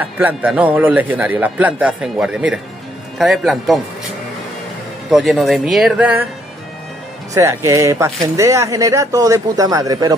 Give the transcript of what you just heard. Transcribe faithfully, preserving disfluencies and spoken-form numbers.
Las plantas, no los legionarios, las plantas hacen guardia, mira. Está de plantón. Todo lleno de mierda. O sea, que para ascender a generar todo de puta madre, pero